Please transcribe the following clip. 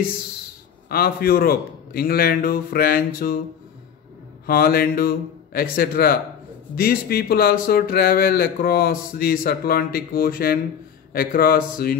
Of Europe, England, France, Holland, etc. These people also travel across this Atlantic Ocean, across.